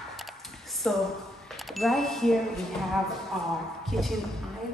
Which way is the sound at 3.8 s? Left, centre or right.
Centre.